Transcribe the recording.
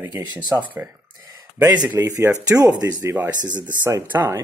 Navigation software. Basically, if you have two of these devices at the same time,